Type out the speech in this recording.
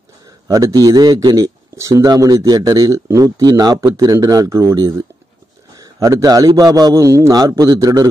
அடுத்து இதயக்கனி சிந்தாமணி தியேட்டரில் 142 நாட்கள் ஓடியது. அடுத்து அலிபாபாவும் 40 திருடர்களும்.